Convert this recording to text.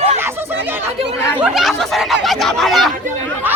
आश्वासन द्यायला. खोटे आश्वासन नको आम्हाला.